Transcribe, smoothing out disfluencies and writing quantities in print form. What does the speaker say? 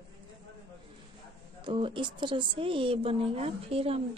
तो इस तरह से ये बनेगा। फिर हम।